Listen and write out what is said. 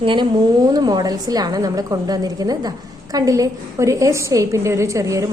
ഇങ്ങനെ മൂന്ന് മോഡൽസിലാണ് നമ്മൾ കൊണ്ടുവന്നിരിക്കുന്നത്. ഇതാ കണ്ടില്ലേ, ഒരു എസ് ഷേപ്പിന്റെ ഒരു ചെറിയൊരു